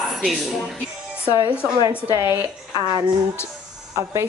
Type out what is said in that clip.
soon. So this is what I'm wearing today, and I've basically